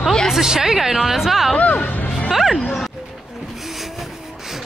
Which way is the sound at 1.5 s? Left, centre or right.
Left.